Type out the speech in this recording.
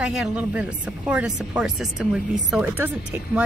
I had a little bit of support, a support system would be so, it doesn't take much.